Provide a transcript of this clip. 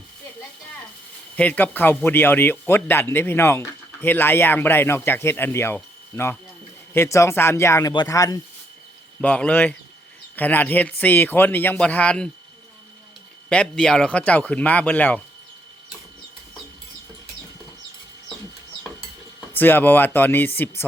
เสร็จแล้วจ้า เฮ็ดกับข้าวผู้เดียวนี่กดดันเด้พี่น้อง เฮ็ดหลายอย่างบ่ได้นอกจากเฮ็ดอันเดียวเนาะ เฮ็ดสองสามอย่างนี่บ่ทัน บอกเลย ขนาดเฮ็ดสี่คนนี่ยังบ่ทัน แป๊บเดียวแล้วเขาเจ้าขึ้นมาเบิดแล้ว เชื่อบ่ว่าตอนนี้